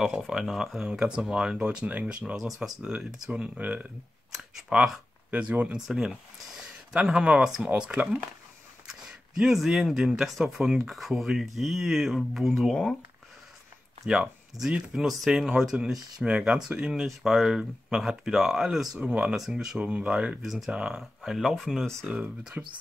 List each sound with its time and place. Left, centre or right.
0.0 s speech: centre; by 3.8 s right
4.6 s speech: centre
5.3 s speech: right
5.8 s speech: centre
9.4 s speech: centre
14.0 s speech: centre
18.9 s speech: centre
19.8 s speech: centre
20.4 s speech: centre
20.7 s speech: centre
21.0 s speech: centre
22.0 s speech: centre